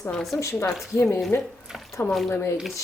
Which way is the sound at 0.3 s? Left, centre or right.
Left.